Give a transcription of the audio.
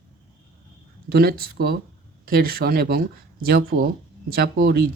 Donetsk, Kherson এবং Zaporizhzhia.